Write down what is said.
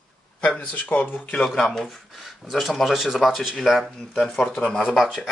Pewnie coś koło 2 kg. Zresztą możecie zobaczyć, ile ten Fortron ma. Zobaczcie,